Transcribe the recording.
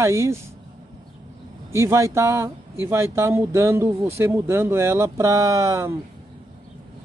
Raiz e vai tá mudando, você mudando ela para.